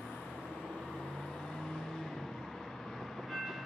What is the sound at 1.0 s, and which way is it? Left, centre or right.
Vehicle, centre.